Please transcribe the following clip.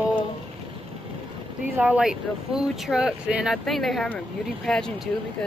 These are like the food trucks, and I think they're having a beauty pageant too because